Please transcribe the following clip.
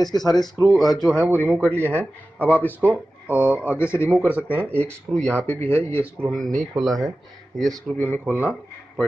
इसके सारे स्क्रू जो है वो रिमूव कर लिए हैं। अब आप इसको आगे से रिमूव कर सकते हैं। एक स्क्रू यहाँ पे भी है, ये स्क्रू हमने नहीं खोला है, ये स्क्रू भी हमें खोलना।